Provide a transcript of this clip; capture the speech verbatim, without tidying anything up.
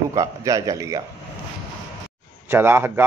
का जायजा लिया। चरागाह।